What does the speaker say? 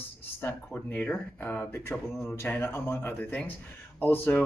Stunt coordinator, Big Trouble in Little China, among other things. Also,